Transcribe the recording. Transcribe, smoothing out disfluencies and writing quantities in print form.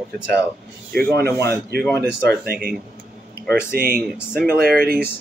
Cottell, you're going to start thinking or seeing similarities.